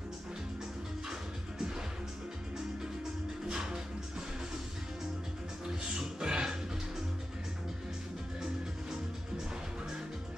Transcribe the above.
Super.